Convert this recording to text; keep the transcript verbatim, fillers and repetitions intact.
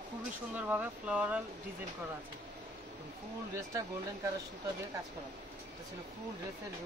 খুবই সুন্দরভাবে floral design করা আছে। ফুল ড্রেসটা গোল্ডেন কালার সুতা দিয়ে কাজ করা। এটা ছিল ফুল ড্রেসের।